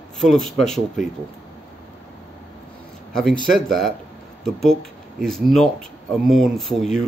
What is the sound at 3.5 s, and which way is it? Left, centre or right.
Speech, centre.